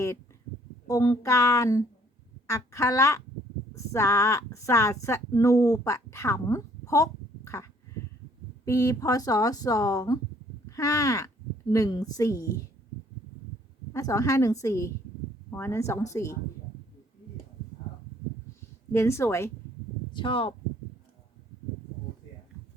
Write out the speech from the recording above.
ต องค์การ อัคร ศาสนูปถัมภกค่ะ ปีพศ2514 2514อ๋ออันนั้น24เหรียญสวย ชอบ